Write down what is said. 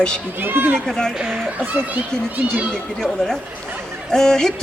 Gidiyor. Bugüne kadar asıl kökeni Tunceli biri olarak hep.